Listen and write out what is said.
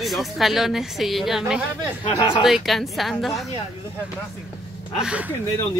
Escalones y yo ya me estoy cansando. African, they don't.